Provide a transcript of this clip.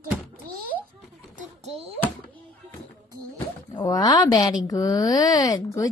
Wow, very good. Good.